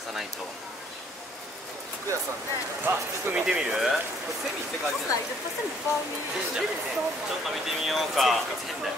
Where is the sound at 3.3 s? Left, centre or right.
Centre.